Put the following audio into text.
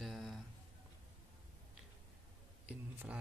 Infra.